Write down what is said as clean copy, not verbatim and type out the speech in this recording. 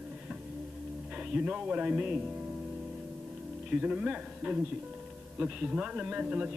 You know what I mean. She's in a mess, isn't she? Look, she's not in a mess unless